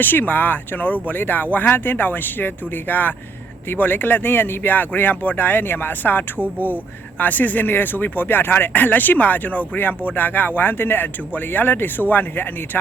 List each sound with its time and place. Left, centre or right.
0.0 s speech: left